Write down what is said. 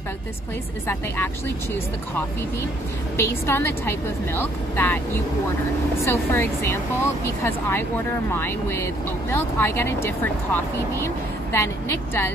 About this place is that they actually choose the coffee bean based on the type of milk that you order. So for example, because I order mine with oat milk, I get a different coffee bean than Nick does.